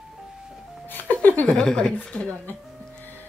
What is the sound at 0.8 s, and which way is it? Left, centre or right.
Music, left.